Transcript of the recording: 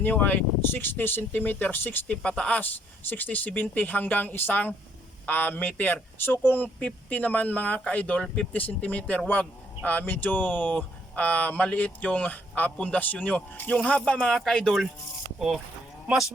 Niyo ay 60 cm, 60 pataas, 60, 70 hanggang isang meter. So kung 50 naman mga ka-idol, 50 cm, wag, medyo maliit yung pundasyon nyo. Yung haba mga ka-idol, oh, mas